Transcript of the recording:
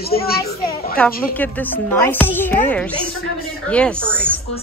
Tav, look at this nice chairs. Yes.